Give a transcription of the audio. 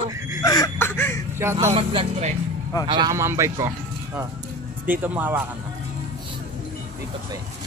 Ako Shout out. mag-vlog, pre. Oh, Hawakan mo ang bike ko. Ah. Dito mo hawakan na. Dito, pre.